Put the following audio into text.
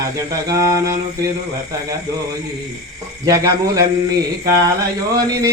జంటగానను పిలువతగదోయి జగములన్నీ కాలయోని.